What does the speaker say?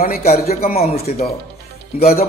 କାର୍ଯ୍ୟକ୍ରମ ଅନୁଷ୍ଠିତ। ଗଜପତି।